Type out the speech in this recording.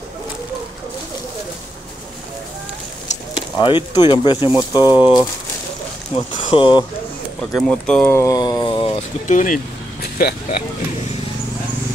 Itu yang bestnya motor pakai motor skuter ni.